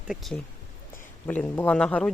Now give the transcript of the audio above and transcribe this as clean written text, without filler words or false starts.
Такі. Блін, була на городі.